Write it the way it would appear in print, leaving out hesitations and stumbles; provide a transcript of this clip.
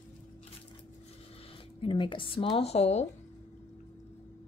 I'm going to make a small hole.